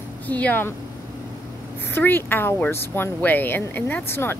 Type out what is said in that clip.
He, 3 hours one way, and that's not